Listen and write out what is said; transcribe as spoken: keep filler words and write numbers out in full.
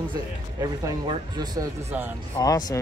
Everything worked just as designed. Awesome.